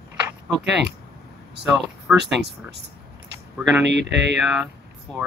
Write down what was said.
Okay, so first things first, we're gonna need a floor.